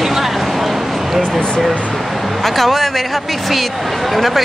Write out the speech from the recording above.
Acabo de ver Happy Feet, una película.